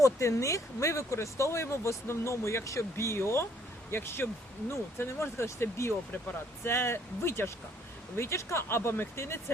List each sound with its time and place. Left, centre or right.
0.0 s speech: left